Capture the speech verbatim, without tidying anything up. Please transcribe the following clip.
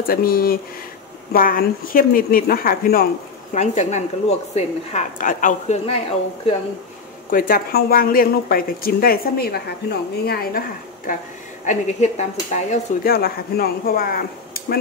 จะมี หวานเค็มนิดๆเนาะค่ะพี่น้องหลังจากนั้นก็ลวกเส้นค่ะเอาเครื่องในเอาเครื่องก๋วยจั๊บเฮาว่างเรียงลงไปก็กินได้ซ้ำนี่ล่ะค่ะพี่น้องง่ายๆเนาะค่ะก็อันนี้ก็เฮ็ดตามสไตล์เย้าสูตรเย้าล่ะค่ะพี่น้องเพราะว่ามัน